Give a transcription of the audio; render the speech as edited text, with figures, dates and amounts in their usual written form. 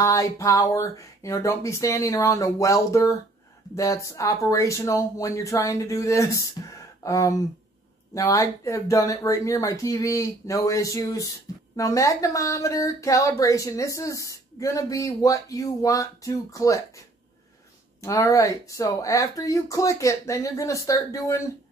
High power. You know, don't be standing around a welder that's operational when you're trying to do this. Now, I have done it right near my TV, no issues. Now, Magnemometer calibration, this is going to be what you want to click. All right, so after you click it, then you're going to start doing